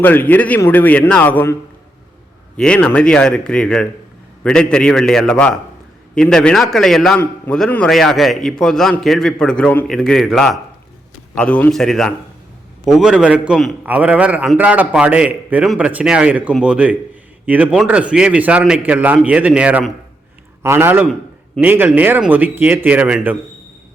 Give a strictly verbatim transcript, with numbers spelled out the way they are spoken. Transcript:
உங்கள் இறுதி முடிவு என்ன ஆகும்? ஏன் அமைதியாக இருக்கிறீர்கள்? விடை தெரியவில்லை அல்லவா? இந்த வினாக்களை எல்லாம் முதன் முறையாக இப்போதுதான் கேள்விப்படுகிறோம் என்கிறீர்களா? அதுவும் சரிதான். ஒவ்வொருவருக்கும் அவரவர் அன்றாட பாடே பெரும் பிரச்சனையாக இருக்கும்போது இது போன்ற சுய விசாரணைக்கெல்லாம் ஏது நேரம்? ஆனாலும் நீங்கள் நேரம் ஒதுக்கியே தீர வேண்டும்.